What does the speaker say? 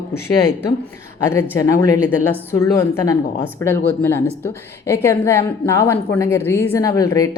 ಖುಷಿ ಆಯಿತು. ಆದರೆ ಜನಗಳು ಹೇಳಿದ್ದೆಲ್ಲ ಸುಳ್ಳು ಅಂತ ನನಗೆ ಹಾಸ್ಪಿಟಲ್ಗೆ ಹೋದ್ಮೇಲೆ ಅನ್ನಿಸ್ತು. ಏಕೆಂದರೆ ನಾವು ಅಂದ್ಕೊಂಡಂಗೆ ರೀಸನಬಲ್ ರೇಟ್.